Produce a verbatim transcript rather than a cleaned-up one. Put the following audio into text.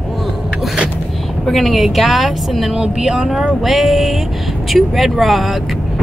We're gonna get gas and then we'll be on our way to Red Rock.